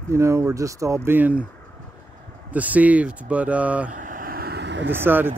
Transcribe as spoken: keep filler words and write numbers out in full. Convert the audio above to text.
You know, we're just all being deceived, but uh, I decided